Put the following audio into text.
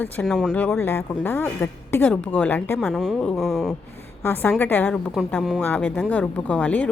చిన్న ఉండలు కూడా లేకుండా గట్టిగా రుబ్బుకోవాలి. అంటే మనము సంగటి ఎలా రుబ్బుకుంటాము ఆ విధంగా రుబ్బుకోవాలి.